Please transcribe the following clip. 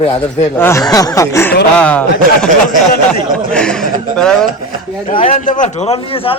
આદર છે એટલે. હા, બરાબર.